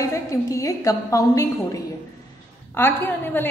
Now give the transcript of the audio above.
है क्योंकि ये कंपाउंडिंग हो रही है। आगे आने वाले।